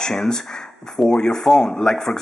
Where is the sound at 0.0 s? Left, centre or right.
Centre.